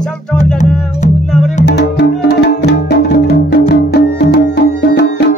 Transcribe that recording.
सब टोर जाना।